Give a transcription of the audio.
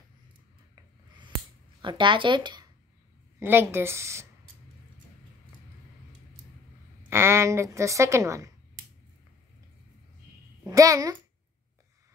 Attach it like this. And the second one. Then